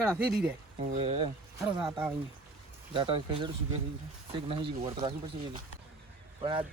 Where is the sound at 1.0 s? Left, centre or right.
Centre.